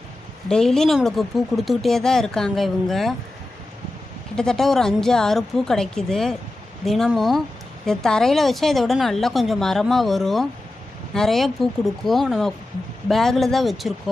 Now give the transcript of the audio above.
Daily நம்மளுக்கு பூ கொடுத்துக்கிட்டே தான் இருக்காங்க இவங்க. கிட்டத்தட்ட ஒரு 5-6 பூ கிடைக்கிது தினமும். இதை தரையில் வச்சா இதை விட நல்லா கொஞ்சம் மரமாக வரும், நிறைய பூ கொடுக்கும். நம்ம பேக்கில் தான் வச்சுருக்கோம்.